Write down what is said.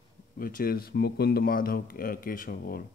which is Mukund Madhav Keshav Bol.